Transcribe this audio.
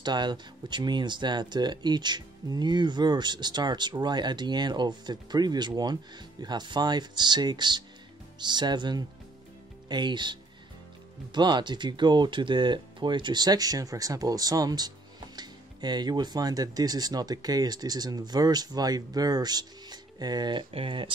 Style, which means that each new verse starts right at the end of the previous one. You have 5, 6, 7, 8. But if you go to the poetry section, for example, Psalms, you will find that this is not the case. This is in verse by verse.